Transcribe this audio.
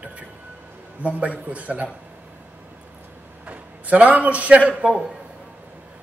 Of you. Mumbai को सलाम, सलाम उस शहर को।